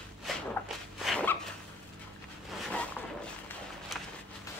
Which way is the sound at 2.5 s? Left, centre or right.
Centre.